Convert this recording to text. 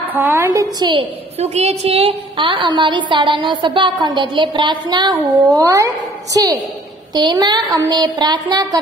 ખંડ છે. શું કહે છે? આ અમારી શાળાનો સભાખંડ એટલે પ્રાર્થના હોલ છે. તેમાં અમે પ્રાર્થના.